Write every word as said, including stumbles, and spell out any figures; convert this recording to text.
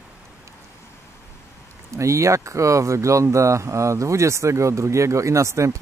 Jak wygląda dwudziestego drugiego i następny.